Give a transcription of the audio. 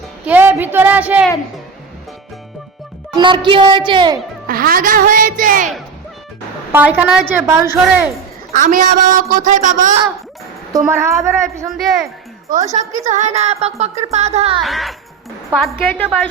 কে ভিতরে আসেন? আপনার কি হয়েছে? হাগা হয়েছে। পায়খানা হয়েছে, বায়ু সরে। আমি আবার কোথায় পাবো? তোমার হাওয়া বেরোয় পিছন দিয়ে। ও সব কিছু হয় না, পক পকের পা হয়। পাত খেয়ে তো বায়ু।